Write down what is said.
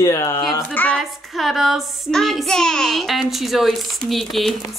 Gives the best cuddles, sneaky, and she's always sneaky.